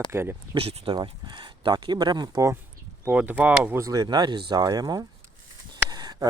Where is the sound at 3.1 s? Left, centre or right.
Right.